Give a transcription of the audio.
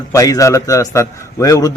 पायी चालत असतात, वयोवृद्ध.